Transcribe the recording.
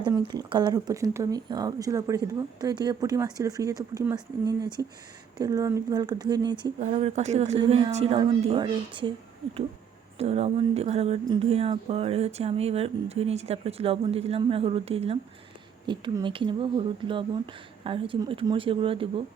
বাদামি কালার পর্যন্ত আমি চুলার উপর রেখে দেবো। তো এদিকে পুঁটি মাছ ছিল ফ্রিজে, তো পুঁটি মাছ নিয়ে নিয়েছি। তো এগুলো আমি ভালো করে ধুয়ে নিয়েছি, ভালো করে কষলে কষলে ধুয়ে নিচ্ছি লবণ দিয়ে। পরে হচ্ছে একটু তো লবণ দিয়ে ভালো করে ধুয়ে নেওয়ার পরে হচ্ছে আমি এবার ধুয়ে নিয়েছি। তারপরে হচ্ছে লবণ দিয়ে দিলাম, হলুদ দিয়ে দিলাম, একটু মেখে নেবো হলুদ লবণ আর হচ্ছে একটু মরিচের গুঁড়ো দেবো।